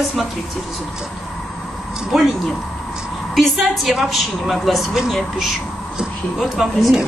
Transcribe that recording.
Смотрите результат. Боли нет. Писать я вообще не могла, сегодня я пишу. Вот вам результат.